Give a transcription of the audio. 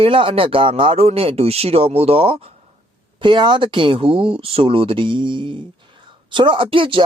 လအနက်ကငါတို့နှင့်အတူရှိတော်မူသောဘုရားသခင်ဟုဆိုလိုသည်။ဆိုတော့အပြစ်ကြ